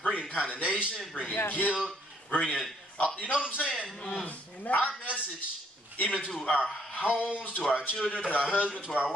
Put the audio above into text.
Bringing condemnation, bringing guilt, bringing, you know what I'm saying? Mm-hmm. Our message, even to our homes, to our children, to our husband, to our